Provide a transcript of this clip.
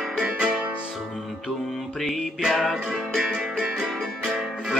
Sunt un pribeag.